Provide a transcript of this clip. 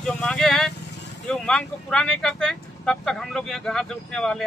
जो मांगे हैं, ये मांग को पूरा नहीं करते तब तक हम लोग यहाँ से उठने वाले।